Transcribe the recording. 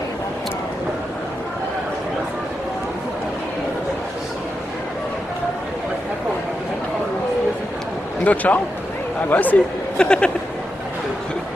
Não deu tchau? Agora sim.